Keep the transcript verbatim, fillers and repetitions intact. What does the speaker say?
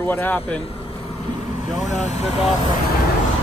What happened? Jonah took off from here.